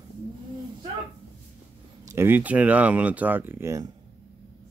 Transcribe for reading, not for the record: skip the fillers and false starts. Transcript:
Shut up. If you turn it on, I'm gonna talk again.